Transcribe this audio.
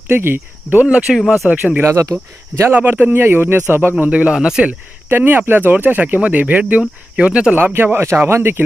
प्रत्येकी 2 लक्ष विमा संरक्षण दिला जातो. ज्या लाभार्थ्यांनी या योजनेत सहभाग नोंदविला नसेल, त्यांनी आपल्या जवळच्या शाखेमध्ये भेट देऊन योजनेचा लाभ घ्यावा, असे आवाहन देखील.